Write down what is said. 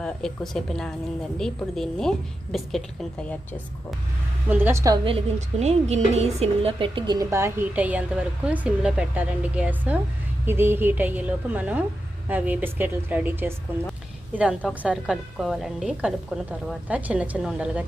ఎక్కువసేపు నానిందండి. ఇప్పుడు దీన్ని బిస్కెట్ల కింద తయారు చేసుకోవాలి. ముందుగా స్టవ్ వెలిగించుకుని గిన్నె సిమ్లో పెట్టి గిన్నె బాగా హీట్ అయ్యేంత వరకు సిమ్లో పెట్టాలండి గ్యాస్. ఇది హీట్ అయ్యేలోపు మనం అవి బిస్కెట్లు రెడీ చేసుకుందాం. ఇదంతా ఒకసారి కలుపుకోవాలండి. కలుపుకున్న తర్వాత చిన్న చిన్న ఉండలుగా.